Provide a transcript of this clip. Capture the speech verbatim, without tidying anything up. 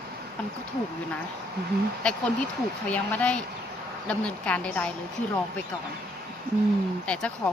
มันก็ถูกอยู่นะ อือฮึ แต่คนที่ถูกเขายังไม่ได้ดำเนินการใด ๆ เลยคือรองไปก่อน อืม แต่เจ้าของ